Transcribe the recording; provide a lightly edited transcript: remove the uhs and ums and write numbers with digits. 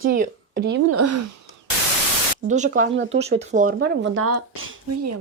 Рівно. Дуже класна туш від Flormar, вона. Ну, є.